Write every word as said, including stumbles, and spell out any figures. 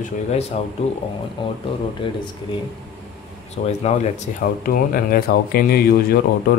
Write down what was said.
Show you guys how to on auto rotate screen. So guys, now let's see how to on, and guys, how can you use your auto.